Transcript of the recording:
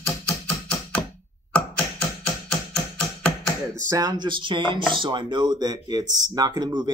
Yeah, the sound just changed, so I know that it's not going to move